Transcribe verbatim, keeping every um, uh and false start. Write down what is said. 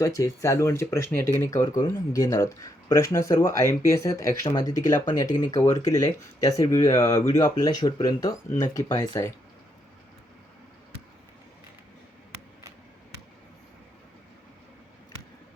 महत्त्वाचे चालू होण्याचे प्रश्न या ठिकाणी कव्हर करून घेणार आहोत. प्रश्न सर्व I am P S आहेत, एक्स्ट्रा माहिती देखील आपण या ठिकाणी कव्हर केलेले आहे. त्यासाठी व्हिडिओ आपल्याला शेवटपर्यंत नक्की पाहायचा आहे.